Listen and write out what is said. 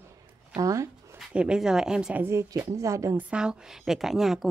Đó, thì bây giờ em sẽ di chuyển ra đường sau để cả nhà cùng.